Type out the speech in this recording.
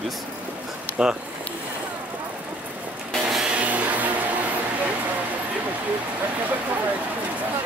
Biz. Ha.